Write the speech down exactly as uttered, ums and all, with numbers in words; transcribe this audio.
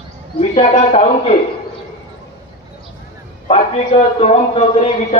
विशाखा साळुंके. पाचवी क सोहम चौधरी, विशाखा.